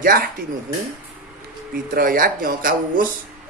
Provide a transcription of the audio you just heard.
Jah tinuhu pitra yadnya kawuwus.